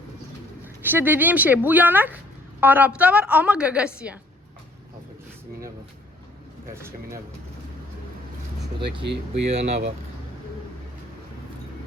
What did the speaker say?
İşte dediğim şey bu yanak Arap'ta var ama gagası. Kafa kesimine bak. Perçemine bak. Şuradaki bıyığına bak.